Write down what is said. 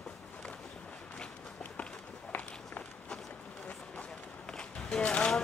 Yeah.